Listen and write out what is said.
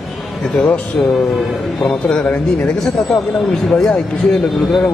Entre dos promotores de la vendimia. ¿De qué se trató aquí en la municipalidad? Inclusive lo involucraron.